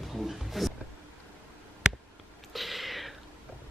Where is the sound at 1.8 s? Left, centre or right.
Right.